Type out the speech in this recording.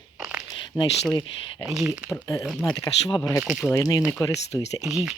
Знайшли їй, в мене така швабра, я купила, я нею не користуюся. І їй.